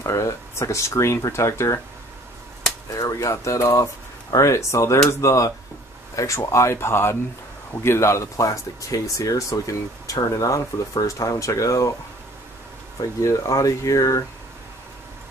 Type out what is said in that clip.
Alright, it's like a screen protector. There, we got that off. Alright, so there's the actual iPod. We'll get it out of the plastic case here so we can turn it on for the first time and check it out. If I get it out of here.